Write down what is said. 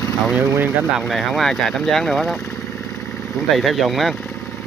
Hầu như nguyên cánh đồng này không ai xài tấm ván nữa đó, cũng tùy theo vùng á.